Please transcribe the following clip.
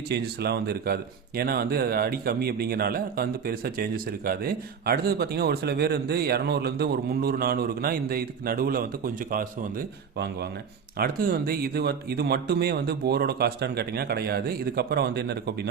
சேஞ்சஸ்லாம் வந்து இருக்காது. ஏன்னா வந்து அடி கம்மி அப்படிங்கிறனால வந்து பெருசாக சேஞ்சஸ் இருக்காது. அடுத்தது பார்த்திங்கன்னா ஒரு சில பேர் வந்து 200லேருந்து ஒரு 300 400க்குனா இந்த இதுக்கு நடுவில் வந்து கொஞ்சம் காசு வந்து வாங்குவாங்க. அடுத்தது வந்து இது மட்டுமே வந்து போரோட காஸ்ட்டான்னு கேட்டிங்கன்னா கிடையாது. இதுக்கப்புறம் வந்து என்ன இருக்கும் அப்படின்னா.